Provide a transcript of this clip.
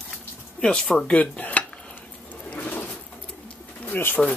Just for